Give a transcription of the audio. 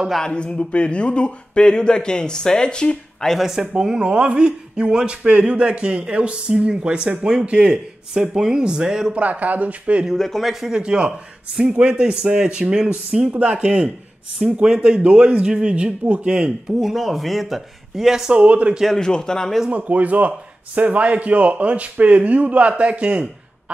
Algarismo do período. Período é quem? 7. Aí vai ser pôr um 9. E o antiperíodo é quem? É o 5. Aí você põe o quê? Você põe um 0 para cada antiperíodo. Aí como é que fica aqui, ó? 57 menos 5 dá quem? 52 dividido por quem? Por 90. E essa outra aqui, L. Jortana, a mesma coisa, ó. Você vai aqui, ó, antiperíodo até quem?